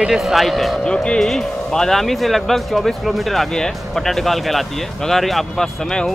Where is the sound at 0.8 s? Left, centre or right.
Centre.